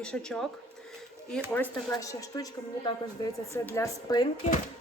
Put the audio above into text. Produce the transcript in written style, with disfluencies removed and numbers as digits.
Вішачок. І ось така ще штучка, мені також здається, це для спинки.